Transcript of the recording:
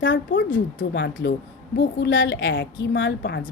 তারপর যুদ্ধ বাঁধল। বকুলাল একই মাল 5।